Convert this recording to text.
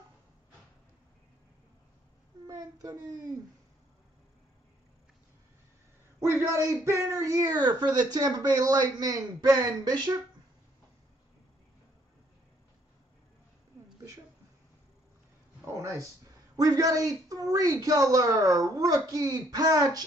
Anthony. We've got a banner year for the Tampa Bay Lightning, Ben Bishop. Ben Bishop. Oh, nice. We've got a three-color rookie patch